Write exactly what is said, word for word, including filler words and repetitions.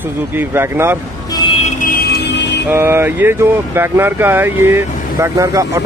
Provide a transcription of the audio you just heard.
Suzuki WagonR, ये जो WagonR का है, ये वैगनार का ऑटो।